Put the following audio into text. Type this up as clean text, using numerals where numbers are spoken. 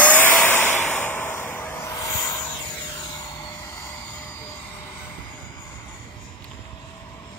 (no speech)